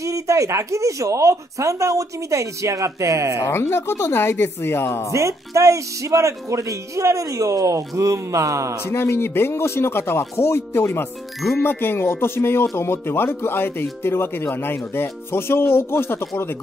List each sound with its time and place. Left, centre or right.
0.0 s speech: right
3.4 s speech: left
5.1 s speech: right
8.8 s speech: left